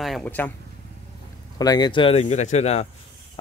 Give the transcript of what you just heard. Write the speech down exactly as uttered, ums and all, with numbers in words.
Hai hoặc một trăm. Con này nghe chơi gia đình có thể chơi là.